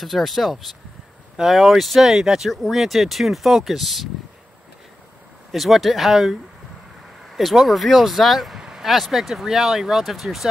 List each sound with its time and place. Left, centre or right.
0.0 s speech: centre
1.3 s speech: centre
1.6 s speech: centre
2.5 s speech: centre
5.5 s speech: centre
7.3 s speech: centre
8.5 s vehicle: centre
8.8 s speech: centre